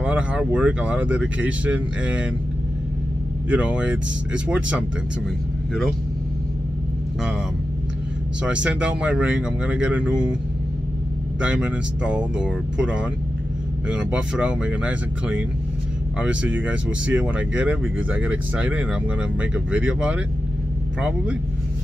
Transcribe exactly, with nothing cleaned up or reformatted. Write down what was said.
A lot of hard work, a lot of dedication, and you know, it's it's worth something to me, you know. Um, so I sent out my ring. I'm gonna get a new diamond installed or put on. They're gonna buff it out, make it nice and clean. Obviously, you guys will see it when I get it because I get excited and I'm gonna make a video about it, probably.